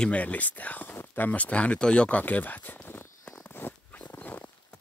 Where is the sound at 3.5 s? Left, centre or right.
Left.